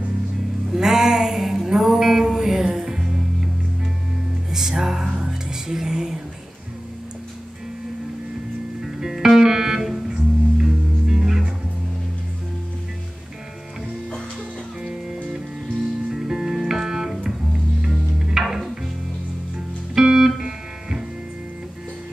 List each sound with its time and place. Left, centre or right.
0.7 s mantra: centre
4.5 s music: centre
8.8 s music: centre
14.8 s music: centre
20.0 s music: centre